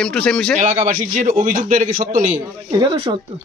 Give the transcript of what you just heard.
Same to same হইছে। এলাকাবাসীর যে অভিযোগটা, এটা কি সত্য নেই? এটা তো সত্য।